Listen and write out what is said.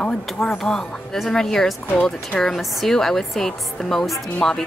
How adorable. This one right here is called Tiramisu. I would say it's the most mauve